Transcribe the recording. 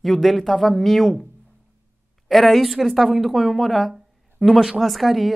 E o dele estava 1.000. Era isso que eles estavam indo comemorar, numa churrascaria.